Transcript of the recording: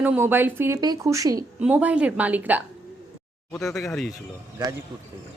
Mobile ফিরে পেয়ে খুশি মোবাইলের মালিকরা। কোথা থেকে হারিয়েছিল? গাজীপুর থেকে।